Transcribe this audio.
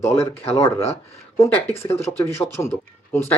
দলের খেলোয়াড়রা কোন ট্যাকটিক্সে খেলতে সবচেয়ে বেশি স্বচ্ছন্দ, কোন স্টাইল।